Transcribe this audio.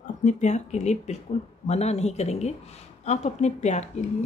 अपने प्यार के लिए बिल्कुल मना नहीं करेंगे। आप अपने प्यार के लिए।